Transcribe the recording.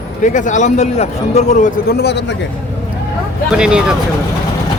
ঠিক আছে, আলহামদুলিল্লাহ, সুন্দর গরু হয়েছে, ধন্যবাদ আপনাকে। করে নিয়ে যাচ্ছে ওরা।